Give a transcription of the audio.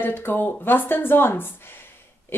It Go. Was denn sonst?